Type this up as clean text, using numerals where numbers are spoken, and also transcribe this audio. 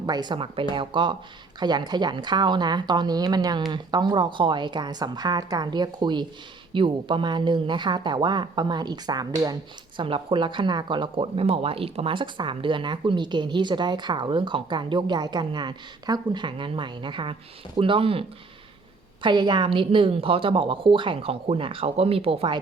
ใบสมัครไปแล้วก็ขยันขยันเข้านะ ตอนนี้มันยังต้องรอคอยการสัมภาษณ์การเรียกคุยอยู่ประมาณหนึ่งนะคะ แต่ว่าประมาณอีก 3 เดือนสำหรับคนลัคนากรกฎแม่หมอว่าอีกประมาณสัก 3 เดือนนะ คุณมีเกณฑ์ที่จะได้ข่าวเรื่องของการโยกย้ายการงาน ถ้าคุณหางานใหม่นะคะ คุณต้อง พยายามนิดนึง เพราะจะบอกว่าคู่แข่งของคุณอ่ะเขาก็มีโปรไฟล์